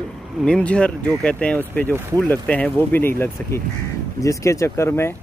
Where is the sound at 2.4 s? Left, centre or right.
Left.